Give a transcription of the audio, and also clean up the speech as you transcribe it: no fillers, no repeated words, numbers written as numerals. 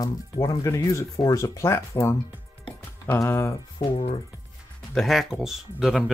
What I'm going to use it for is a platform for the hackles that I'm going